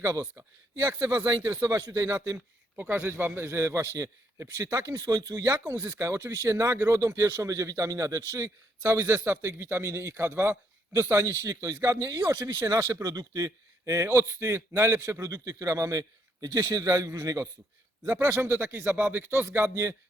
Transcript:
Ciekawostka. Ja chcę Was zainteresować tutaj na tym, pokażę Wam, że właśnie przy takim słońcu, jaką uzyskałem. Oczywiście nagrodą pierwszą będzie witamina D3, cały zestaw tej witaminy i K2 dostanie, jeśli ktoś zgadnie. I oczywiście nasze produkty, octy, najlepsze produkty, które mamy, 10 rodzajów różnych octów. Zapraszam do takiej zabawy, kto zgadnie,